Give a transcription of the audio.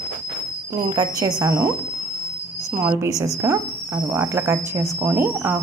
నేను కట్ చేశాను స్మాల్ పీసెస్గా. అది అట్లా కట్ చేసుకొని ఆ